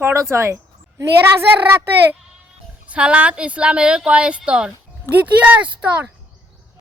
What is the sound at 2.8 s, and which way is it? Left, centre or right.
Speech, centre.